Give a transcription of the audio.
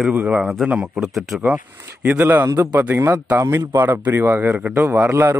தேர்வுகளானது நம்ம கொடுத்துட்ருக்கோம். இதில் வந்து பார்த்திங்கன்னா தமிழ் பாடப்பிரிவாக இருக்கட்டும், வரலாறு.